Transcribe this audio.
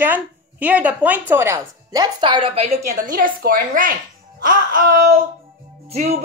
Here are the point totals. Let's start off by looking at the leader score and rank. Uh-oh!